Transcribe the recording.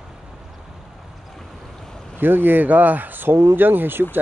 여기가 송정해수욕장.